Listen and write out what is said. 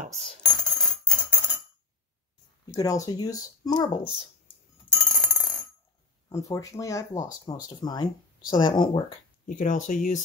House. You could also use marbles. Unfortunately, I've lost most of mine, so that won't work. You could also use